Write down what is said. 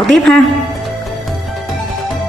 Tiếp ha.